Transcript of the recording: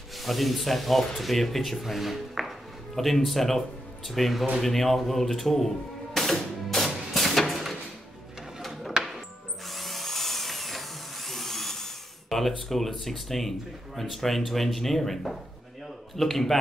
I didn't set off to be a picture framer. I didn't set off to be involved in the art world at all. I left school at 16, went straight into engineering. Looking back,